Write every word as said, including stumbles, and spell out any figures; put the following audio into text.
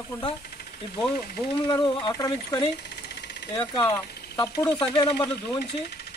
కాకుండా ఈ భూ భూములను ఆక్రమించుకొని ఈ యొక్క తప్పుడు సర్వే నంబర్లు చూపించి.